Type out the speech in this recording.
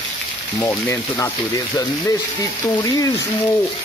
Momento Natureza neste turismo.